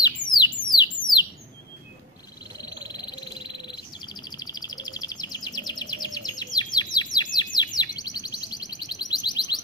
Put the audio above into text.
(no speech)